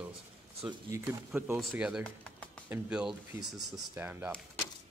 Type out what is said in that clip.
So you could put those together and build pieces to stand up.